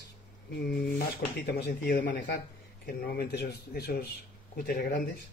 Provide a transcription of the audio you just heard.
Más cortito, más sencillo de manejar que normalmente esos cúteres grandes.